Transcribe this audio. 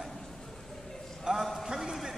Can we get a bit